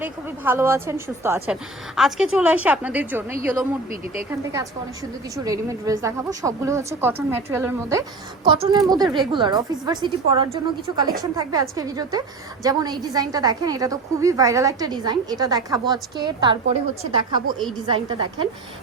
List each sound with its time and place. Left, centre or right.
0.0 s a woman's voice: centre
17.8 s a woman's voice: centre